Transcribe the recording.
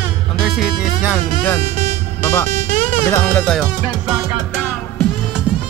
Under seat is yan, dyan. Baba. Kabila angle tayo.